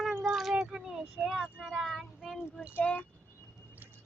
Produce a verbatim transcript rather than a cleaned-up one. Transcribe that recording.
আনন্দ হবে এখানে এসে, আপনারা আসবেন ঘুরতে।